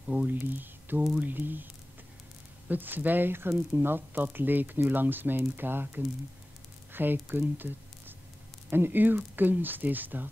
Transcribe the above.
O lied, o lied, het zwijgend nat dat leek nu langs mijn kaken. Gij kunt het, en uw kunst is dat.